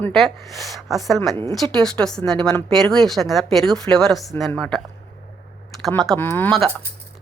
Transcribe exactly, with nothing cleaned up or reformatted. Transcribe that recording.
ఉంటే అసలు మంచి టేస్ట్ వస్తుందండి. మనం పెరుగు వేసాం కదా, పెరుగు ఫ్లేవర్ వస్తుంది అనమాట, కమ్మ కమ్మగా.